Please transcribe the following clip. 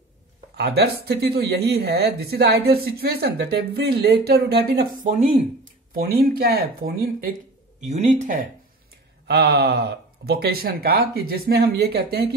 आदर्श स्थिति तो यही है, this is the ideal situation that every letter would have been a phoneme. Phoneme क्या है? फोनीम एक यूनिट है वोकेशन का, कि जिसमें हम ये कहते हैं कि।